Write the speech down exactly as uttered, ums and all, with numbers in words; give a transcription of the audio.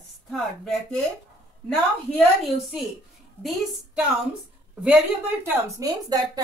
Third bracket. Now here you see these terms, variable terms means that.